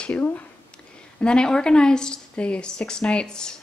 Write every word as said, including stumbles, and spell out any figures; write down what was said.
Two. And then I organized the six nights.